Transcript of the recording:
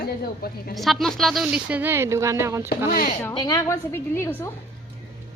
চাট মছলাটো দিছে যে, সেইটো কাৰণে অকণ চোকা লাগিছে আৰু। টেঙা অকণ চেপি দিলি কৈছো।